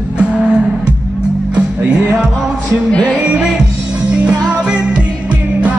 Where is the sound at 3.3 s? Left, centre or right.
Centre.